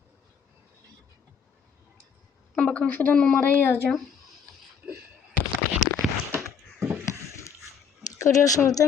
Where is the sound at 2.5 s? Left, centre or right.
Centre.